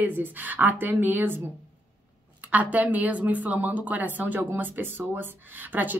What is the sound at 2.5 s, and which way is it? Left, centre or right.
A woman's voice, right.